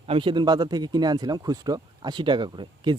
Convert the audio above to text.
আমি সেদিন বাজার থেকে কিনে আনছিলাম খুচরো 80 টাকা করে কেজি।